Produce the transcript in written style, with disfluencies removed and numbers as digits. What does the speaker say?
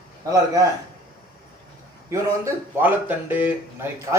நல்லா இருக்கேன். இவனை வந்து வாழைத்தண்டு நிறைய காய்.